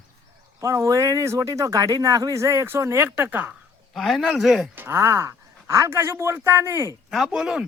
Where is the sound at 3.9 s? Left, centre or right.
Centre.